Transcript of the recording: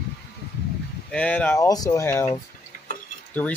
And I also have the